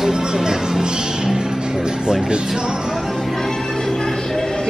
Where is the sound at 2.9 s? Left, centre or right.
Centre.